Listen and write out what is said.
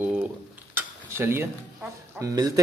तो चलिए मिलते।